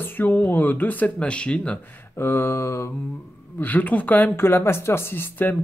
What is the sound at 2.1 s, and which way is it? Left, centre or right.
Mantra, left.